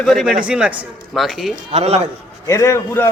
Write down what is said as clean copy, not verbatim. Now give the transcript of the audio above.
করে মেডিসিন মাখছে। মাখি। আরো লাগাই। এরে পুরা।